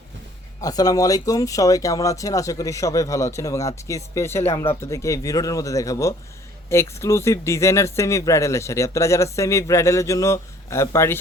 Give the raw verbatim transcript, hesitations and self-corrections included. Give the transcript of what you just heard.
আসসালামু আলাইকুম, সবাই কেমন আছেন? আশা করি সবাই ভালো আছেন। এবং আজকে স্পেশালি আমরা আপনাদেরকে এই ভিডিওটার মধ্যে দেখাবো exclusive designer semi ব্রাইডালের শাড়ি। আপনারা যারা সেমি ব্রাইডালের জন্য পার্টি।